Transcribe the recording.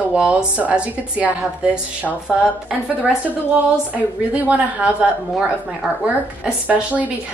The walls. So as you can see, I have this shelf up, and for the rest of the walls, I really want to have up more of my artwork, especially because